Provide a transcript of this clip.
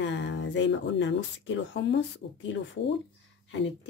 زي ما قلنا نص كيلو حمص وكيلو فول. هنبتدي.